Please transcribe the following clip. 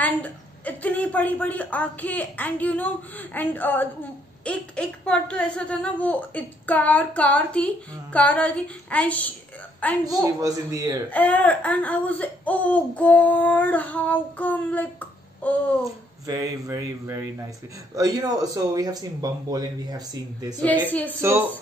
And इतनी बड़ी बड़ी आंखें and you know and एक part तो ऐसा था ना, वो कार थी, कार आई थी एंड वो She was in the air. Air, and I was like, oh God, how come, like, oh. Very, very, very nicely. So we have seen Bum Bole and we have seen this. Okay? Yes. So